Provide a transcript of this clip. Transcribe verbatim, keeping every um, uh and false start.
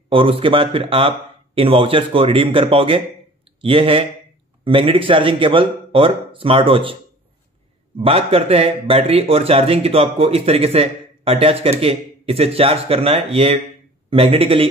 और उसके बाद फिर आप इन वाउचर्स को रिडीम कर पाओगे। ये है magnetic charging cable और स्मार्ट वॉच। बात करते हैं बैटरी और चार्जिंग की, तो आपको इस तरीके से अटैच करके इसे चार्ज करना है। ये मैग्नेटिकली।